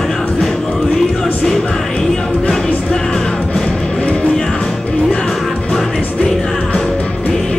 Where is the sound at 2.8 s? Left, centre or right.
Left.